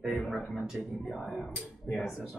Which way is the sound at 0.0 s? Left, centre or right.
Centre.